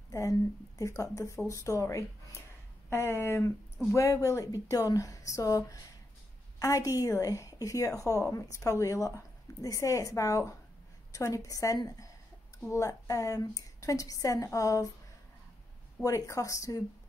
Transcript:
Then they've got the full story. Where will it be done? So ideally, if you're at home, it's probably a lot. They say it's about 20% of what it costs to